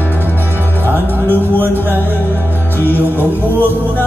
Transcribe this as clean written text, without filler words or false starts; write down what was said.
Anh luôn muôn nay chiều không buông.